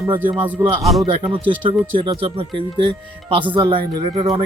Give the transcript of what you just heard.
আমরা যে মাছগুলো আরও দেখানোর চেষ্টা করছি, এটা হচ্ছে আপনার কেজিতে 5000 লাইনের। এটার অনেক।